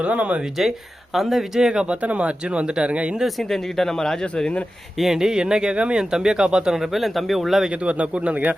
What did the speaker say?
தான் நம்ம விஜய். அந்த விஜயை காப்பாற்ற நம்ம அர்ஜுன் வந்துட்டாருங்க. இந்த விஷயம் தெரிஞ்சுக்கிட்டா நம்ம ராஜேஸ்வரி வந்து, ஏண்டி என்ன கேட்காம என் தம்பியை காப்பாற்றணுன்ற பேர்ல என் தம்பியை உள்ள வைக்கிறதுக்கு ஒருத்தன் கூட்டிட்டு வந்துக்கிறேன்.